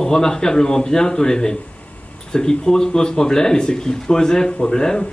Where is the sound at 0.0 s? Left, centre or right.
Centre.